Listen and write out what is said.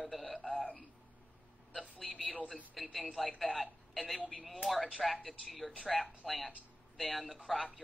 The flea beetles and things like that, and they will be more attracted to your trap plant than the crop.